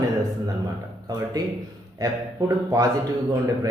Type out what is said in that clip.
అనేది వస్తుందన్నమాట. కాబట్టి ఎప్పుడు పాజిటివ్గా ఉండే.